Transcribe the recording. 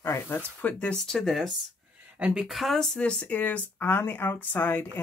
All right, let's put this to this. And because this is on the outside